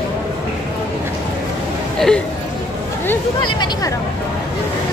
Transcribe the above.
तू खा ले, मैं नहीं खा रहा।